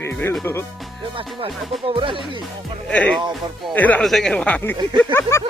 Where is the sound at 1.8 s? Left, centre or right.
Right.